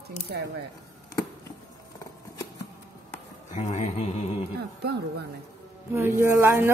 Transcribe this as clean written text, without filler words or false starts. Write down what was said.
Sing cewek. Abang rupane. Ya lah.